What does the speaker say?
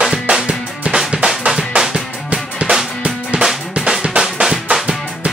(no speech)